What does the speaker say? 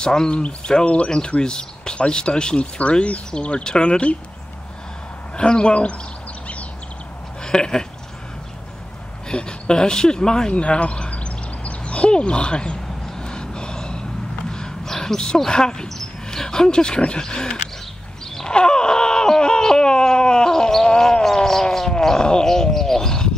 Son fell into his PlayStation 3 for eternity. And well, she's mine now. All mine. I'm so happy. I'm just going to... Oh!